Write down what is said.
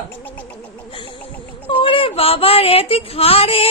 ওরে বাবা রে, তুই খা রে।